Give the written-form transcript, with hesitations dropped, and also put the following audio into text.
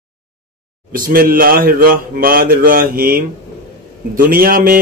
बिस्मिल्लाहिर्रहमानिर्रहीम। दुनिया में।